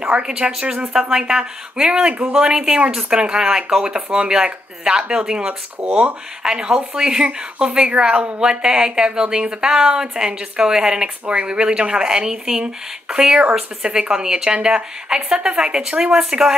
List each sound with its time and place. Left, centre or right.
0.0 s speech: centre
5.8 s speech: right
6.4 s speech: centre